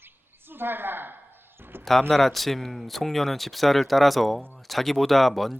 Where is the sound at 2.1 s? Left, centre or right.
Centre.